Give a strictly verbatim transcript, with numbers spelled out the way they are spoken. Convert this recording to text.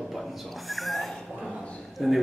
Buttons off. Then they